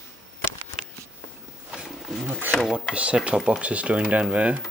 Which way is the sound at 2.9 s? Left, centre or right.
Right.